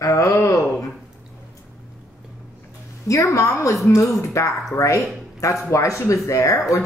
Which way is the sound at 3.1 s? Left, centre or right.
Left.